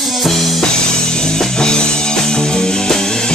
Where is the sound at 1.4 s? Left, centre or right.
Centre.